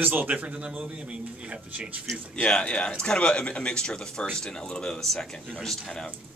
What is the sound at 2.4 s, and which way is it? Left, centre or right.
Speech, left.